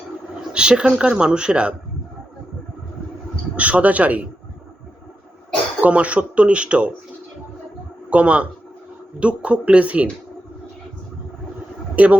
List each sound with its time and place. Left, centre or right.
0.5 s speech: centre
3.5 s speech: centre
5.8 s speech: centre
8.1 s speech: centre
12.0 s speech: centre